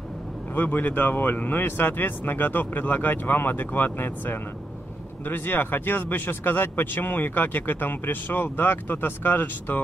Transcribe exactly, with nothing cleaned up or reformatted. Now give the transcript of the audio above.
вы были довольны. Ну и, соответственно, готов предлагать вам адекватные цены. Друзья, хотелось бы еще сказать, почему и как я к этому пришел. Да, кто-то скажет, что